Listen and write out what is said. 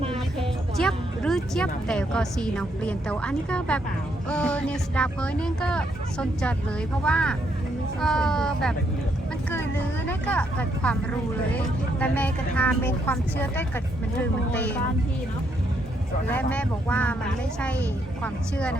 เจี๊ยบឬเจี๊ยบแต่ก็ស៊ីនឹងព្លានទៅអានេះក៏បែប នាងស្ដាប់ហើយនាងក៏สนใจเลย เพราะว่า แบบมันเกยลือนะก็เกิดความรู้เลย แต่แม่ก็ថាមានความเชื่อแต่ก็มันរឿងមែនទេ และแม่บอกว่ามันไม่ใช่ความเชื่อนะ